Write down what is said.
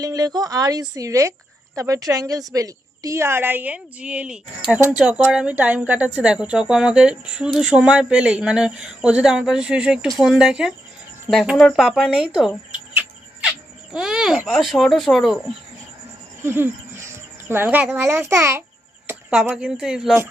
লেখো REC rake, তারপর triangle spelling TRINGLE। এখন চকো আর আমি টাইম কাটাচ্ছি। দেখো চকো আমাকে শুধু সময় পেলেই, মানে ও যদি আমার পাশে শুয়ে শুয়ে একটু ফোন দেখে, দেখো ওর পাপা নেই তো, বাবা সরো সরো, মামাকে এত ভালোবাসতে হয়। বাবা কিন্তু এই ব্লগ।